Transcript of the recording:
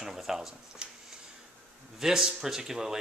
Of 1,000. This particular